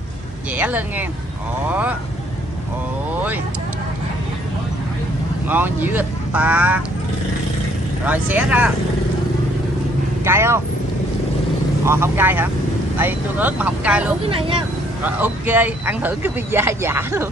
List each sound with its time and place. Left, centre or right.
0.6 s speech: centre
5.5 s speech: centre
8.0 s speech: centre
10.2 s speech: centre
11.8 s speech: centre
14.2 s speech: centre
15.0 s speech: centre